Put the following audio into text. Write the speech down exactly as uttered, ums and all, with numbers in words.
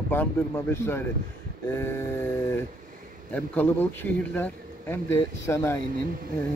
Bandırma vesaire. Ee, hem kalabalık şehirler hem de sanayinin e,